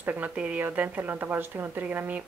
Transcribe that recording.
Στεγνοτήριο. Δεν θέλω να τα βάζω στο στεγνοτήριο για να μην